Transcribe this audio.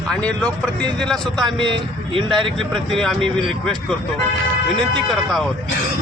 आणि लोकप्रतिनिधीला सुद्धा आम्ही इनडायरेक्टली आम्ही रिक्वेस्ट करतो, विनंती करत आहोत.